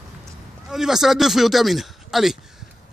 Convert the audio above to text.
On y va, salade de fruits, on termine. Allez.